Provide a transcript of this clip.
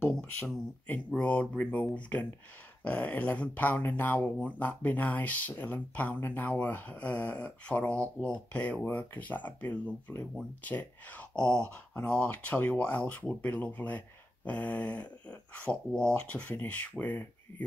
Bumps and in road removed, and £11 an hour, wouldn't that be nice? £11 an hour for all low pay workers, that'd be lovely, wouldn't it? Or, and I'll tell you what else would be lovely, for water finish where you